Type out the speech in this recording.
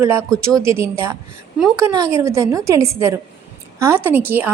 ಕುಚೋದ್ಯದಿಂದ ಮೂಕನಾಗಿರುವುದನ್ನು ತಿಳಿಸಿದರು. ಆತನಿಗೆ.